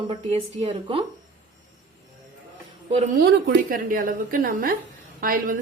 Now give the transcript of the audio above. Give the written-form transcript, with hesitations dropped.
ரொம்ப டேஸ்டியா இருக்கும். ஒரு 3 குழிக்கரண்டி அளவுக்கு நம்ம ஆயில் வந்து